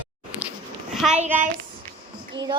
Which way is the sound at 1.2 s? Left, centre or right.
Right.